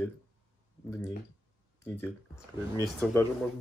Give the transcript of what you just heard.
Дней, недель, скорее, месяцев даже, может.